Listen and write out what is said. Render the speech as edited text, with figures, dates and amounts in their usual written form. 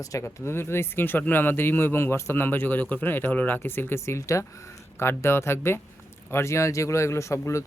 টাকা। তো দুটো স্ক্রিনশট মেরে আমাদের ইমো এবং হোয়াটসঅ্যাপ নাম্বার যোগাযোগ করবেন। এটা হলো রাখি সিল্কের সিলটা কাট দেওয়া থাকবে। অরিজিনাল যেগুলো, এগুলো সবগুলো।